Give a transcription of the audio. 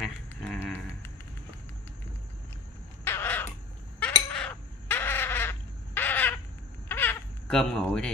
Cơm nguội thì.